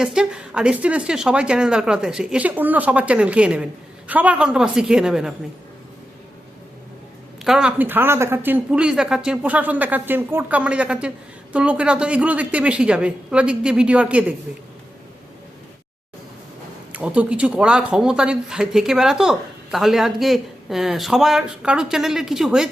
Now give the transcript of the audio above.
এসছেন, আর এসছেন এসছেন সবাই চ্যানেল দাঁড় করাতে এসে এসে অন্য সবার চ্যানেল খেয়ে নেবেন, সবার কন্ট্রোভার্সি খেয়ে নেবেন আপনি। কারণ আপনি থানা দেখাচ্ছেন, পুলিশ দেখাচ্ছেন, প্রশাসন দেখাচ্ছেন, কোর্ট কামানি দেখাচ্ছেন, তো লোকেরা তো এগুলো দেখতে বেশি যাবে, লজিক দিয়ে ভিডিও আর কে দেখবে? অত কিছু করার ক্ষমতা যদি থেকে বেড়াতো তাহলে আজকে সবার কারোর চ্যানেলের কিছু হয়েছে।